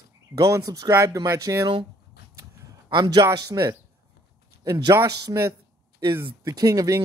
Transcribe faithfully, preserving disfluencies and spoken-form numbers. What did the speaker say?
Go and subscribe to my channel. I'm Josh Smith, and Josh Smith is the king of English.